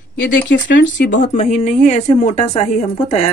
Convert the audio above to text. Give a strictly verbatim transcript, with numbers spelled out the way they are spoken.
ये देखिए फ्रेंड्स, ये बहुत महीन नहीं है, ऐसे मोटा सा ही हमको तैयार।